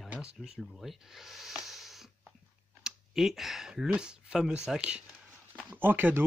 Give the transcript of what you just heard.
Rien, c'est juste le Blu-ray. Et le fameux sac en cadeau.